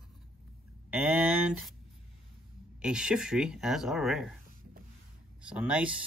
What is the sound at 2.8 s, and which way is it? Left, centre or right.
Speech, centre.